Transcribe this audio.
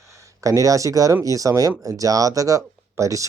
കന്നിരാശിക്കാരും ഈ സമയം ജാതക